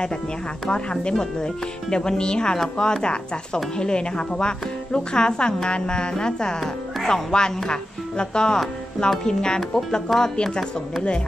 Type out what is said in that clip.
แบบนี้ค่ะ ก็ทำได้หมดเลย เดี๋ยววันนี้ค่ะ เราก็จะจัดส่งให้เลยนะคะ เพราะว่าลูกค้าสั่งงานมาน่าจะ 2 วันค่ะ แล้วก็เราพิมพ์งานปุ๊บ แล้วก็เตรียมจัดส่งได้เลยค่ะ